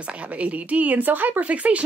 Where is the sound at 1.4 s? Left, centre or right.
Right.